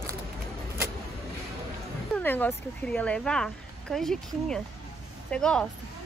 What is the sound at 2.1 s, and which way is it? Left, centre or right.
Speech, centre.